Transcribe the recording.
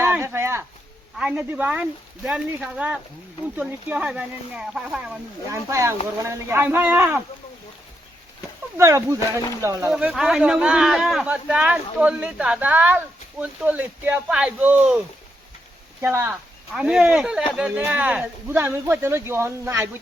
ভাইয়া। আইনে দিবান 42,039 টাকা হয় বান হয় হয় আমি। আমি পাই আম ঘর বানাই লাগি। আমি ভাই আম। বেড়া বুঝা খালি উলা উলা। তুমি আইনা বুঝুন না। তোমার 40,039 টাকা পাইবো। খেলা। আমি বুঝা আমি কইতে লো যখন নাই।